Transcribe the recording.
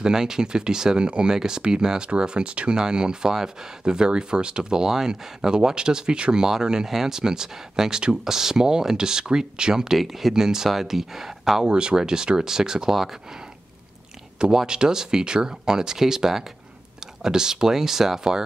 The 1957 Omega Speedmaster reference 2915, the very first of the line. Now the watch does feature modern enhancements thanks to a small and discreet jump date hidden inside the hours register at 6 o'clock. The watch does feature on its case back a display sapphire.